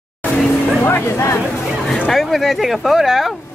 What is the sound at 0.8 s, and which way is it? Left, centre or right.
Speech, left.